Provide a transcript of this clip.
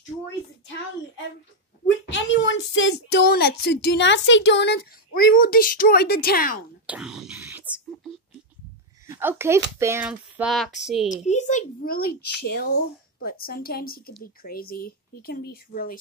Destroys the town when anyone says donuts, so do not say donuts or he will destroy the town. Donuts. Okay, Phantom Foxy. He's like really chill, but sometimes he can be crazy. He can be really